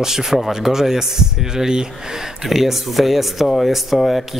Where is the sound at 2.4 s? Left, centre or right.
Centre.